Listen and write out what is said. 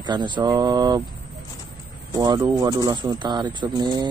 Ikan sob. Waduh, waduh, langsung tarik sob nih.